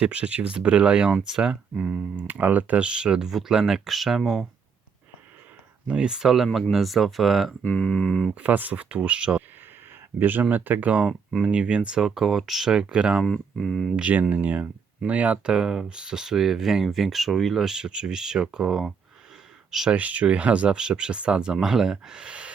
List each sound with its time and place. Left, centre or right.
0.0 s speech: centre
2.1 s speech: right; by 4.4 s centre
5.9 s speech: centre
7.6 s speech: left
8.4 s speech: right
10.2 s speech: right; by 13.2 s centre
13.2 s speech: centre
13.9 s speech: right
15.5 s speech: centre
19.9 s speech: right
21.5 s speech: centre